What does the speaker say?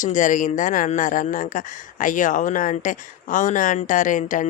జరిగిందని అన్నారు. అన్నాక అయ్యో అవునా అంటే, అవునా అంటారేంటండి?